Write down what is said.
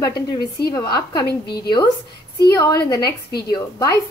Button to receive our upcoming videos. See you all in the next video. Bye.